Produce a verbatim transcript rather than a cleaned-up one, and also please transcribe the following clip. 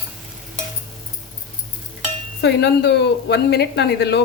So ಇನ್ನೊಂದು one minute ನಾನು ಇದು ಲೋ.